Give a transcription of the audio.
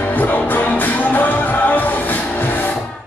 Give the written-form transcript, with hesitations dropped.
Welcome to my house.